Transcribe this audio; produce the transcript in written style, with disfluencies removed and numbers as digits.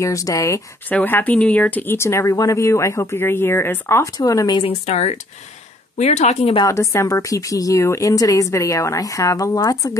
Year's Day. So happy New Year to each and every one of you. I hope your year is off to an amazing start. We are talking about December PPU in today's video, and I have lots of